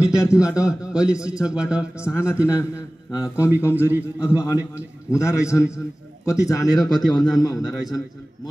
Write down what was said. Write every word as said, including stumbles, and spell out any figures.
विद्यार्थीबाट, कहिले शिक्षकबाट सानातिना कमी कमजोरी अथवा अनेक हुँदा रहेछन्, कति जानेर कति अन्जानमा हुँदा रहेछन्।